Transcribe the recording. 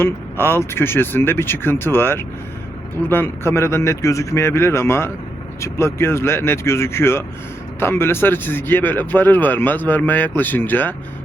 Alt köşesinde bir çıkıntı var. Buradan kameradan net gözükmeyebilir ama çıplak gözle net gözüküyor. Tam böyle sarı çizgiye böyle varır varmaz varmaya yaklaşınca.